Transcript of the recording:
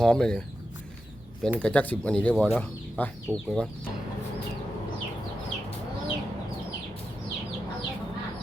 หอมเลยนี่ เป็นกระจักสิบอันนี้ได้บ่เนาะไปปลูกกันก่อน